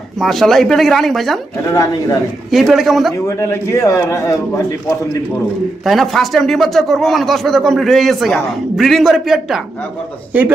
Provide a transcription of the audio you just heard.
মাশাআল্লাহ, এই পেয়ারটা কি রানিং ভাইজান? এটা রানিং, রানিং। এই পেয়ারটা কেমন দাম? নিউ এটা লাগিয়ে আর প্রথম দিন করবো। তাই না? ফার্স্ট টাইম ডিম বাচ্চা করবো, মানে 10 পাতা কমপ্লিট হয়ে গেছে গা। ব্রিডিং করে পেয়ারটা? হ্যাঁ, করতেছে। এই।